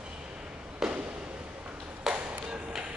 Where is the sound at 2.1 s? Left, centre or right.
Centre.